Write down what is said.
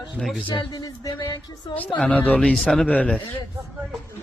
Hoş Ne güzel. geldiniz demeyen kimse olmadı. İşte Anadolu insanı böyle. Evet.